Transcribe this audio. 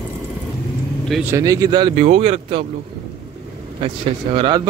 तो ये चने की दाल भिगो के रखते हो आप लोग? अच्छा, रात।